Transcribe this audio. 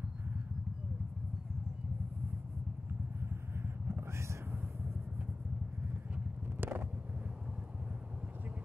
Al işte.